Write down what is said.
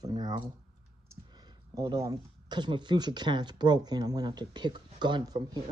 For now. Although because my future cannon's broken, I'm gonna have to pick a gun from here.